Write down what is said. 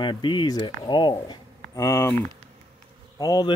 My bees at all. All